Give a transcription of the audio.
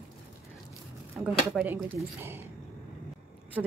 I'm going to prepare the ingredients. So